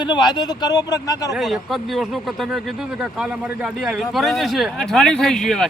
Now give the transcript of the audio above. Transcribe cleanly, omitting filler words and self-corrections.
વાયદો તો કરવો પડે કે ના કરવો પડે? અરે એક જ દિવસનું કે તમે કીધું હતું કે કાલે અમારી ગાડી આવી ભરાઈ જશે. અઠવાડિયું થઈ ગયું.